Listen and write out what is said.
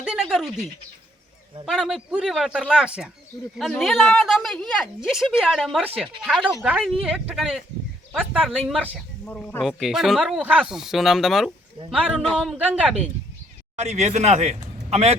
ગાંધીનગર સુધી પણ અમે પૂરી વળતર લાવશે અને ને લાવે તો અમે અહીંયા જેસીબી આડે મરશે, ખાડો ગાળીને એક ઠકાણે વસ્તાર લઈને મરશે. ઓકે. પણ મરવું ખાસું. શું નામ તમારું? મારું નામ ગંગાબેન. મારી વેદના છે. અમે.